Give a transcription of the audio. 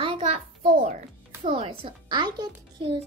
I got 4. 4. So I get to choose.